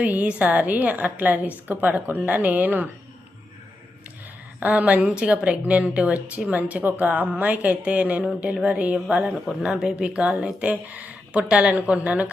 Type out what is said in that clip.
ఈసారి అట్లా రిస్క్ పడకుండా నేను మంచిగా ప్రెగ్నెంట్ వచ్చి మంచిగా ఒక అమ్మాయికి అయితే నేను డెలివరీ ఇవ్వాలనుకుంటున్నా, బేబీ గర్ల్ని అయితే పుట్టాలనుకుంటున్నాను.